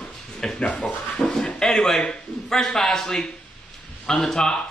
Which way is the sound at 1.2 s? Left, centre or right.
Centre.